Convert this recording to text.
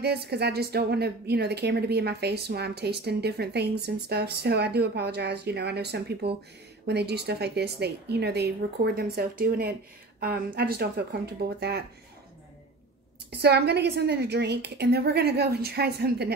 This because I just don't want to, you know, the camera to be in my face while I'm tasting different things and stuff. So I do apologize. You know, I know some people, when they do stuff like this, they, you know, they record themselves doing it. I just don't feel comfortable with that. So I'm going to get something to drink, and then we're going to go and try something